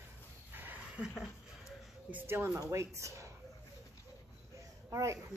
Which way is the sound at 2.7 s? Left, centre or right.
Right.